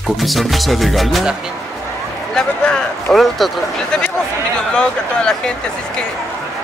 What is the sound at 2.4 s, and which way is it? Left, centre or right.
Speech, centre.